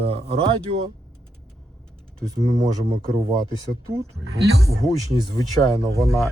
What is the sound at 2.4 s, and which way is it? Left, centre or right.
Speech, right.